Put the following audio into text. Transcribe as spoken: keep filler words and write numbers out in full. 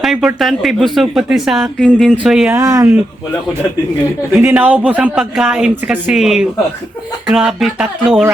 Ang importante, busog pati sa akin din. So yan. Wala ko dating ganito. Hindi naubos ang pagkain kasi grabe, tatlo or